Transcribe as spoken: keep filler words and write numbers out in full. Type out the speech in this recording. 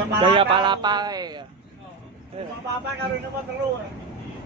Gaya palapa ya. Apa-apa karo ini telu.